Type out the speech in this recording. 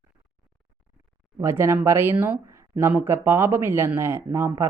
വചനം പറയുന്നു, നമുക്ക് പാപമില്ലെന്ന് നാം.